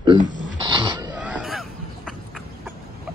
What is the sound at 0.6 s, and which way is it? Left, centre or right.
Music, centre.